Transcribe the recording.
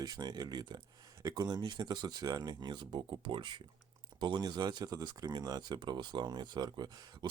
Еліти, економічний та соціальний гніт з боку Польщі, полонізація та дискримінація православної церкви.